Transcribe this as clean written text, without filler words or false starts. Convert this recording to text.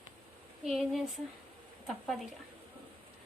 ఏం చేస్తా, తప్పదిగా.